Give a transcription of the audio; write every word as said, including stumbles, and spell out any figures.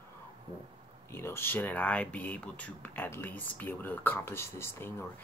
You know, shouldn't I be able to at least be able to accomplish this thing? Or